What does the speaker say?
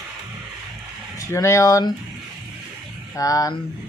So yun na yun. Yan.